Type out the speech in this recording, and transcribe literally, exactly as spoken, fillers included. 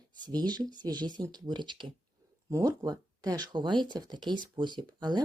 Свіжі, свіжісінькі бурячки. Морква теж ховається в такий спосіб, але